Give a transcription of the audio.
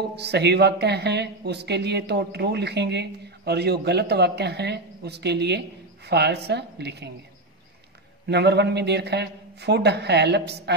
सही वाक्य हैं उसके लिए तो ट्रू लिखेंगे और जो गलत वाक्य हैं उसके लिए फॉल्स लिखेंगे। नंबर 1 में दे रखा है फूड हेल्प्स।